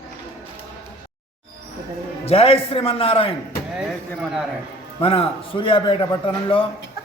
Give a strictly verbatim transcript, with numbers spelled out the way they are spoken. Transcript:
జై శ్రీమన్నారాయణ. మన సూర్యాపేట పట్టణంలో.